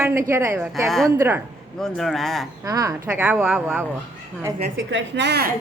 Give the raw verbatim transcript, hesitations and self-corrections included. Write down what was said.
ને ઘેર આવ્યા ક્યાં? હા. ગુંદરણ. ગોંદરણ, હા. હા, ઠીક, આવો આવો આવો. જય શ્રી કૃષ્ણ.